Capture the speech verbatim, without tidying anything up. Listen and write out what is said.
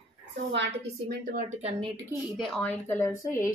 So వాటికి cement వాటికి అన్నిటికీ ఇదే ఆయిల్ కలర్స్. ఏ.